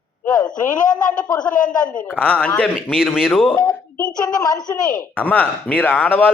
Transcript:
స్త్రీలేందండి, పురుషులేందండి. అంటే మీరు సృష్టించింది మనిషిని. అమ్మా, మీరు ఆడవాళ్ళు.